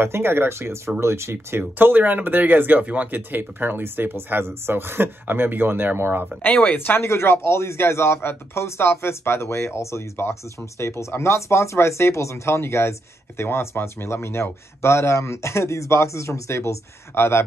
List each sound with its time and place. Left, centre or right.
0.0 s speech: right
1.6 s speech: right
6.4 s speech: left
7.0 s speech: left